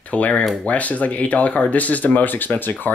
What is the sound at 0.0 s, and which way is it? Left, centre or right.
Speech, left.